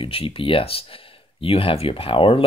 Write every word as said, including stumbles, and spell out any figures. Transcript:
Your G P S. You have your power.